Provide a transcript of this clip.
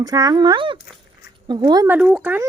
ช้างมั้ง โอ้โหมาดูกัน